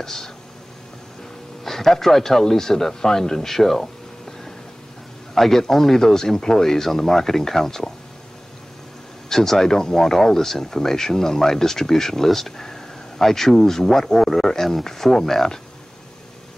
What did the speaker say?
After I tell Lisa to find and show, I get only those employees on the Marketing Council. Since I don't want all this information on my distribution list, I choose what order and format.